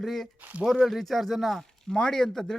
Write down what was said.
Borewell ರೀಚಾರ್ಜನ್ನು ಮಾಡಿ ಅಂತ.